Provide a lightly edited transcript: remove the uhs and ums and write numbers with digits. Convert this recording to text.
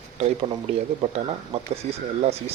Try பண்ண முடியாது. But ஆனால் மற்ற சீசன் எல்லா சீசன்.